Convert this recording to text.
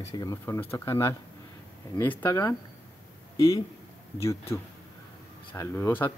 Seguimos por nuestro canal en Instagram y YouTube. Saludos a